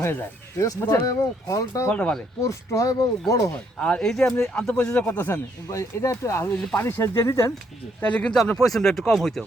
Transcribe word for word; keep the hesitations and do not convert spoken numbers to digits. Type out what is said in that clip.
হয়ে যায়, টেস্ট বাড়ে এবং ফলটা ফলটা বাড়ে, পুষ্ট হয় এবং বড় হয়। আর এই যে আপনি আন্তঃপরিচর্যা করতেছেন, এটা একটু যদি পানি সেচ দিয়ে নিতেন তাহলে কিন্তু আপনার পরিশ্রমটা একটু কম হইতো।